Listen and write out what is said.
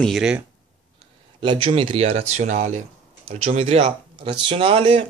La geometria razionale. La geometria razionale.